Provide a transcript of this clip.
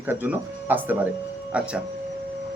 জন্য আসতে পারে। আচ্ছা।